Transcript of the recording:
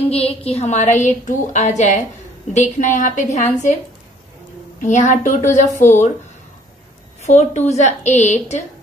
कि हमारा ये 2 आ जाए। देखना यहाँ पे ध्यान से, यहाँ 2 2 जा 4, 4 2 जा 8।